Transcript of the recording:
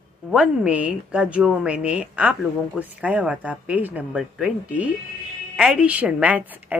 1 में का जो मैंने आप लोगों को सिखाया हुआ था page number 20 addition maths.